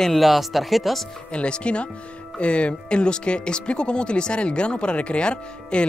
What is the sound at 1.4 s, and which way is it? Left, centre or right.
Speech, left.